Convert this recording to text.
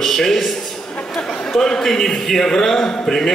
6, только не в евро, примерно.